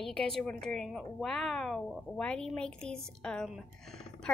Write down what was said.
You guys are wondering, wow, why do you make these